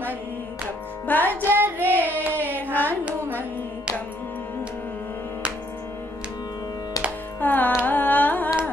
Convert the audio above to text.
భజ రే హనుమంతం. ఆ.